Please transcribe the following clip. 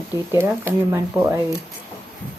Natitira. Kami man po ay.